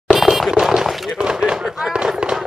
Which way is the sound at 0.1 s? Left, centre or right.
Centre.